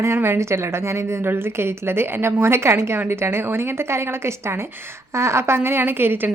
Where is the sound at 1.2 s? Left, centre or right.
Right.